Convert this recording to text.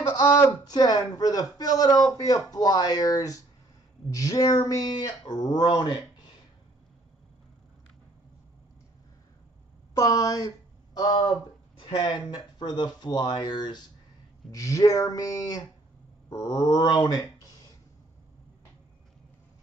Of 10 for the Philadelphia Flyers, Jeremy Roenick. 5 of 10 for the Flyers, Jeremy Roenick.